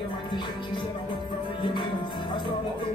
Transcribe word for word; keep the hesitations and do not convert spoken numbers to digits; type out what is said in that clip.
She said I was very amused. I started.